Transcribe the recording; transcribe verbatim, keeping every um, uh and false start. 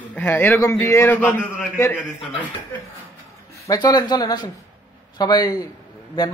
হ্যাঁ, এরকম বিয়ে, এরকম। ভাই চলেন চলেন আসেন সবাই।